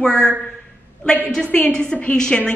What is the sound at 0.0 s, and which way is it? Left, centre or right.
Speech, centre.